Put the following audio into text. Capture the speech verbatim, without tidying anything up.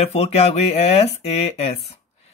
Four क्या हो गई? S A S.